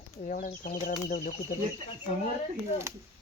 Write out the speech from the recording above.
एवढ्या समुद्रात लोक. समोर.